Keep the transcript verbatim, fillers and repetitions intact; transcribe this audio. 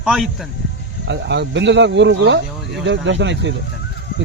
ಹಾ, ಇತ್ತಂತೆ. ಆ- ಆ ಬೆಂದದಾಗ ಊರು ಕೂಡ ಈ ದೇವ- ದೇವಸ್ಥಾನ ಇತ್ತು ಇದು. ಇತ್ತಂತೆ.